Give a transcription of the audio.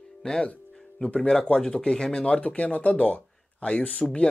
Né? No primeiro acorde eu toquei Ré menor e toquei a nota Dó. Aí eu subi a